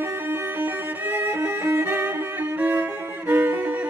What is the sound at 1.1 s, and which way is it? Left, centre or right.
Violin, right.